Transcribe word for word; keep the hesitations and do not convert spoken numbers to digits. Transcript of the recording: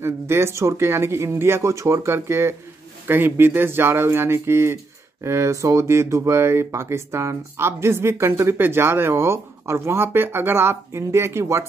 देश छोड़ के यानी कि इंडिया को छोड़ करके कहीं विदेश जा रहे हो, यानी कि सऊदी, दुबई, पाकिस्तान, आप जिस भी कंट्री पे जा रहे हो और वहाँ पे अगर आप इंडिया की व्हाट्सएप।